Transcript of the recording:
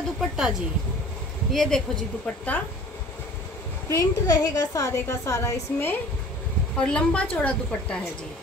दुपट्टा जी, ये देखो जी दुपट्टा प्रिंट रहेगा सारे का सारा इसमें, और लंबा चौड़ा दुपट्टा है जी।